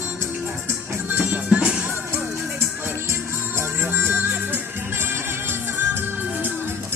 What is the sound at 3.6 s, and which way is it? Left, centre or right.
Music, right.